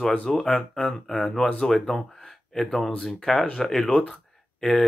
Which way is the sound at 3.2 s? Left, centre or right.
Left.